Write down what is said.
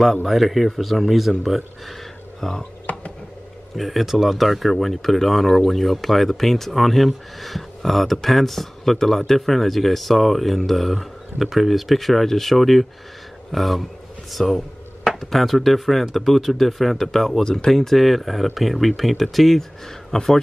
Lot lighter here for some reason, but it's a lot darker when you put it on or when you apply the paint on him. The pants looked a lot different, as you guys saw in the previous picture I just showed you. So the pants were different, the boots were different, the belt wasn't painted. I had to repaint the teeth. Unfortunately,